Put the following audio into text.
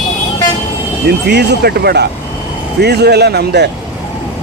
ನಿನ್ನ fees ಕಟ್ಟಬೇಡ, fees ಎಲ್ಲ ನಮ್ಮದೇ.